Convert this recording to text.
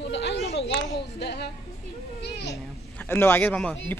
I ain't know no water hose that high. Yeah. No, I guess mama, you.